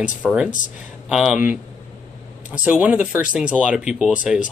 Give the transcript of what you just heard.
Transference. So one of the first things a lot of people will say is